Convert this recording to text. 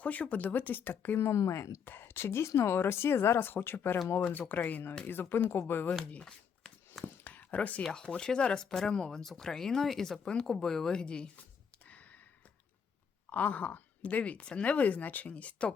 Хочу подивитись такий момент. Чи дійсно Росія зараз хоче перемовин з Україною і зупинку бойових дій? Росія хоче зараз перемовин з Україною і зупинку бойових дій. Ага, дивіться, невизначеність. Тобто